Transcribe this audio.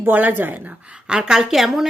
বলা যায় না। আর কালকে এমন।